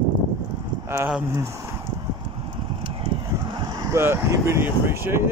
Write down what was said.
But he really appreciated